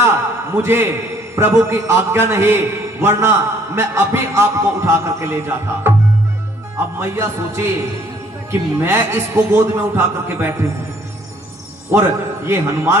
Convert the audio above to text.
मुझे प्रभु की आज्ञा नहीं, वरना मैं अभी आपको उठा करके ले जाता। अब मैया सोची कि मैं इसको गोद में उठा करके बैठी हूं और ये हनुमान।